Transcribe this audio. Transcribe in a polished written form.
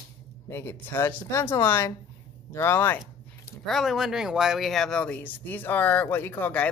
Make it touch the pencil line. Draw a line. You're probably wondering why we have all these. These are what you call guidelines.